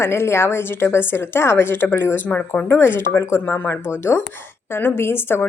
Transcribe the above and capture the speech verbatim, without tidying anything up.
ಮನೇಲಿ ಯಾವ ವೆಜಿಟೇಬಲ್ಸ್ ಇರುತ್ತೆ ಆ ವೆಜಿಟೇಬಲ್ ಯೂಸ್ ಮಾಡಿಕೊಂಡು ವೆಜಿಟೇಬಲ್ ಕುರ್ಮಾ ಮಾಡ್ಬೋದು. ನಾನು ಬೀನ್ಸ್ ತೊಗೊಂಡು.